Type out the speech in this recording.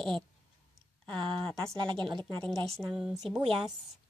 Tapos lalagyan ulit natin guys ng sibuyas.